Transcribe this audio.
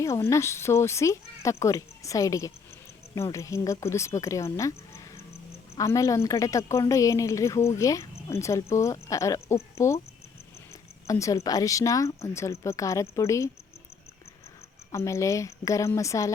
ಅವನ್ನ ಸೋಸಿ ತಕ್ಕೋರಿ ಸೈಡಿಗೆ. ನೋಡಿರಿ, ಹಿಂಗೆ ಕುದಿಸ್ಬೇಕ್ರಿ ಅವನ್ನ. ಆಮೇಲೆ ಒಂದು ಕಡೆ ತಕ್ಕೊಂಡು ಏನಿಲ್ಲ ರೀ, ಹೂವಿಗೆ ಒಂದು ಸ್ವಲ್ಪ ಉಪ್ಪು, ಒಂದು ಸ್ವಲ್ಪ ಅರಿಶಿನ, ಒಂದು ಸ್ವಲ್ಪ ಖಾರದ ಪುಡಿ, ಆಮೇಲೆ ಗರಂ ಮಸಾಲ.